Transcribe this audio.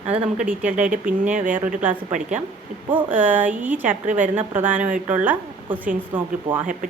അത് നമുക്ക് ഡീറ്റെയിൽഡ് ആയിട്ട് പിന്നെ വേറൊരു ക്ലാസ്സിൽ പഠിക്കാം. ഇപ്പോൾ ഈ ചാപ്റ്ററിൽ വരുന്ന പ്രധാനമായിട്ടുള്ള ക്വസ്റ്റ്യൻസ് നോക്കി പോവാം.